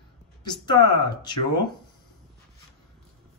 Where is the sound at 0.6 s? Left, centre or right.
Centre.